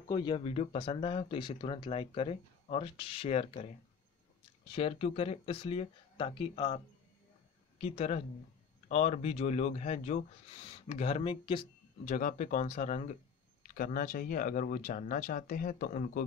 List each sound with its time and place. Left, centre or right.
0.1 s speech: centre
7.8 s speech: left